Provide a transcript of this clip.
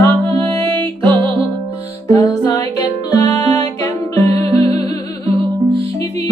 Michael, 'cause I get black and blue. If